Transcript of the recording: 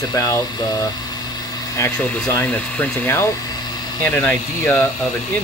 About the actual design that's printing out and an idea of an